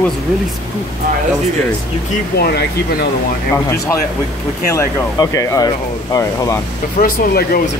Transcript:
Was really spooked. All right, let's do this. You keep one, I keep another one, and we just hold it. We can't let go. Okay, all right. All right, hold on. The first one to let go is a